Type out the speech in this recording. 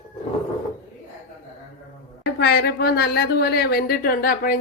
പയറിപ്പോൾ നല്ലതുപോലെ വെന്തിട്ടുണ്ട്. അപ്പോൾ.